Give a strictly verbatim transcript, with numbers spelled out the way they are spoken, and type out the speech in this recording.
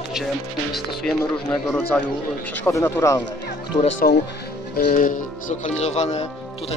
Gdzie stosujemy różnego rodzaju przeszkody naturalne, które są zlokalizowane tutaj.